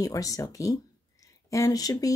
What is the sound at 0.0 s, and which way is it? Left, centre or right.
Speech, left.